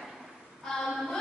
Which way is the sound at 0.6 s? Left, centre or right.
Centre.